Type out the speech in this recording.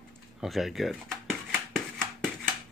Okay, good.